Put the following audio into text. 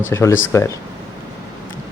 Whole square.